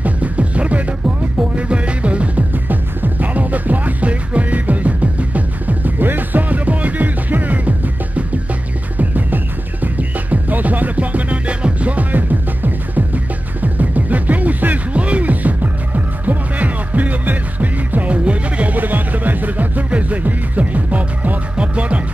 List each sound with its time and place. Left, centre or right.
0.0 s music: right
2.5 s music: right
18.8 s music: right